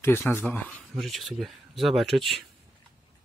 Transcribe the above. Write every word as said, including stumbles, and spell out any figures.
Tu jest nazwa, o, możecie sobie zobaczyć.